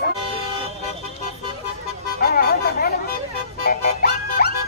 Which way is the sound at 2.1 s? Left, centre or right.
Left.